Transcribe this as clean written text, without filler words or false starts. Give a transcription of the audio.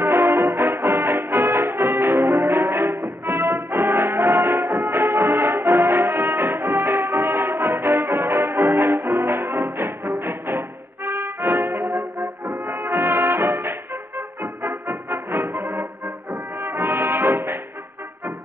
(no speech)